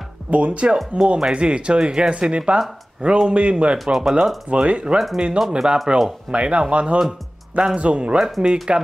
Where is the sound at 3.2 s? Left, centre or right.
Right.